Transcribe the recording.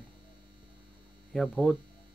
यह बहुत।